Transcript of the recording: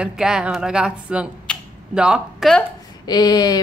Perché è un ragazzo doc e.